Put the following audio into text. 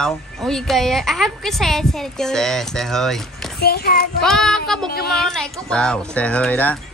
Ủa gì kỳ vậy? À, có cái xe chơi. Xe hơi. Xe hơi. Có Pokemon này, có đâu, xe hơi đó.